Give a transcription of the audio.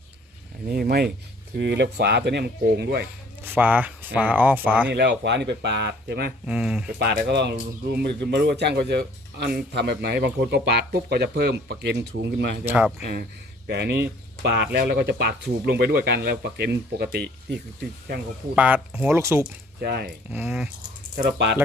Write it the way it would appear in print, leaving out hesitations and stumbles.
อันนี้ไม่คือแล้วฝาตัวเนี้ยมันโกงด้วย ฝาอ๋อฝา นี่แล้วฝานี่ไปปาดใช่ไหม อืม ไปปาดแล้วก็ต้องดูไม่รู้ว่าช่างเขาจะอันทำแบบไหน บางคนก็ปาดปุ๊บก็จะเพิ่มปะเก็นสูงขึ้นมาใช่ไหม ครับ แต่อันนี้ปาดแล้วแล้วก็จะปาดสูบลงไปด้วยกันแล้วปะเก็นปกติที่ช่างเขาพูด ปาดหัวลูกสูบ ใช่ อืม ถ้าเราปาด